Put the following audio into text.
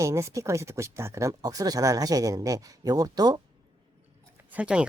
있는 스피커에서 듣고 싶다. 그럼 AUX로 전환을 하셔야 되는데 요것도 설정이.